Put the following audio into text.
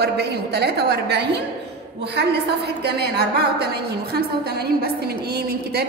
و43، وحل صفحة كمان 84 و85 بس من إيه؟ من كتاب.